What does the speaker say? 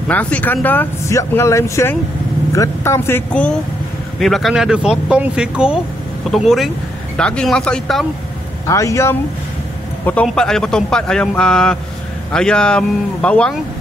Nasi kandar siap dengan lamb shank, ketam seekor. Ni belakang ni ada sotong seekor, sotong goreng, daging masak hitam, ayam potong empat, ayam potong empat, ayam bawang.